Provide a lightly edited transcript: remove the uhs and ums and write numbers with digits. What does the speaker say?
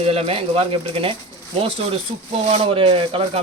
இது எல்லாமே இங்கே பாருங்க எப்படி இருக்குன்னு. மோஸ்ட் ஒரு சூப்பரான ஒரு கலர்.